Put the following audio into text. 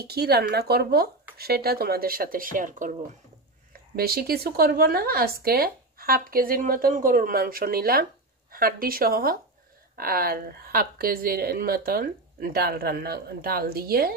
কি রান্না করব সেটা তোমাদের সাথে শেয়ার করব। বেশি কিছু করব না, আজকে হাফ কেজির মতন গরুর মাংস নিলাম হাড্ডি সহ, আর হাফ কেজির মতন ডাল দিয়ে।